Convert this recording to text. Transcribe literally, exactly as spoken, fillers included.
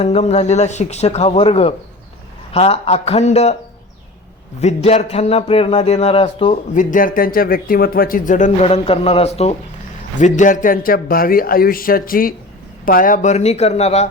संगम झालेला शिक्षक हा वर्ग हा अखंड विद्यार्थ्यांना प्रेरणा देणारा असतो, विद्यार्थ्यांच्या व्यक्तिमत्वाची जडणघडण करणारा असतो, विद्यार्थ्यांच्या भावी आयुष्याची पायाभरणी करणारा.